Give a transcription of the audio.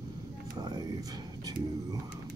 5, 2.